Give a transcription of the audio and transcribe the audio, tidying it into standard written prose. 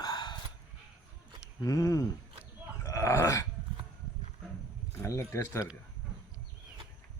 நல்ல டேஸ்ட்டாக இருக்குது.